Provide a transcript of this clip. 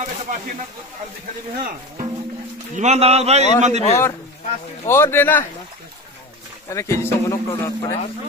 ইমান ডাঙৰ ভাই, ইমান দিবি। और देना। Ene kg songgnok do pore.